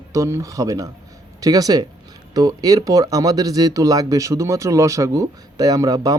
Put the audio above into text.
হবে না, ঠিক আছে? তো এরপর আমাদের যেহেতু লাগবে শুধুমাত্র লসাগু, তাই আমরা বাম